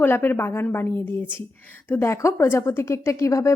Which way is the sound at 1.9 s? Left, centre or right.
Left.